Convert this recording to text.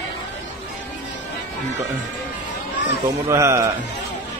Con tôm rồi hả?